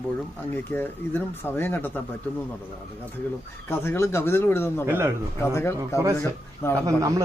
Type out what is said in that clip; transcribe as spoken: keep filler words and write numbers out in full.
ും അങ്ങേക്ക് ഇതിനും സമയം കണ്ടെത്താൻ പറ്റുന്നു എന്നുള്ളതാണ്. കഥകളും കഥകളും കവിതകളും എഴുതുന്നുള്ളതാണ്. എല്ലാം എഴുതും. കഥകൾ, കുറേശ്ശെ. കവിതകൾ, നാടൻ കാരണം നമ്മൾ.